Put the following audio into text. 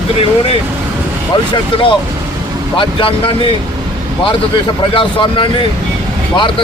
భవిష్యత్తులో రాజ్యాంగాన్ని, భారతదేశ ప్రజాస్వామ్యాన్ని, భారత